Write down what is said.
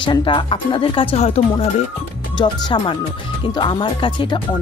আপনাদের কাছে হয়তো মনে হবে যৎসামান্য, কিন্তু আমার কাছে এটা।